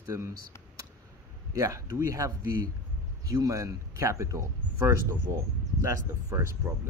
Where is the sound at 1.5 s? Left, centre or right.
Right.